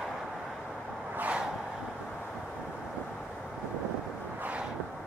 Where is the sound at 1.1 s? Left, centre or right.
Right.